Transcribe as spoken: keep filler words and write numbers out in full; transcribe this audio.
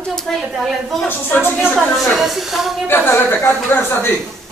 Ό,τι θέλετε, αλλά εδώ κάνω μια παρουσίαση, κάνω μια Δεν θα λέτε κάτι που δεν ευσταθεί.